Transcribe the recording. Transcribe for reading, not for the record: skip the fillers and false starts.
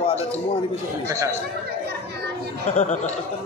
Ada semua nih besok nih.